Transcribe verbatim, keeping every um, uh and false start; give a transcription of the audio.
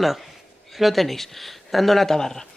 Ahí lo tenéis, dando la tabarra.